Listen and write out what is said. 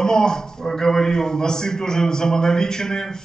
Давно говорил, носы тоже замоноличены.